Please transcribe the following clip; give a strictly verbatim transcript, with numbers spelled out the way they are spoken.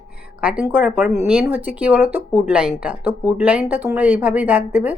Cutting করার পর main হচ্ছে কী বলো তো, পুট লাইনটা। তো পুট লাইনটা তোমরা এইভাবেই দাগ দেবে।